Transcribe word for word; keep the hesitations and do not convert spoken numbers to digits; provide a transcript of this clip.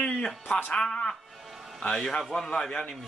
Potter! Uh, you have one life, you haven't even